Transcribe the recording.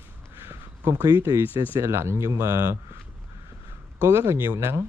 Không khí thì se se lạnh nhưng mà có rất là nhiều nắng.